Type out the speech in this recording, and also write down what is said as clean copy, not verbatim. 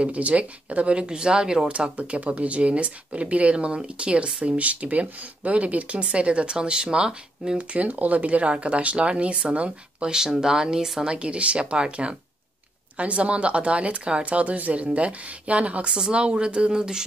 Bilecek ya da böyle güzel bir ortaklık yapabileceğiniz, böyle bir elmanın iki yarısıymış gibi böyle bir kimseyle de tanışma mümkün olabilir arkadaşlar Nisan'ın başında, Nisan'a giriş yaparken. Aynı zamanda adalet kartı adı üzerinde, yani haksızlığa uğradığını